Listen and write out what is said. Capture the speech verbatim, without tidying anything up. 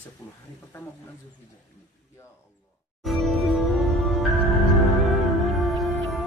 Sepuluh hari pertama bulan Zulhijjah ini. Ya Allah.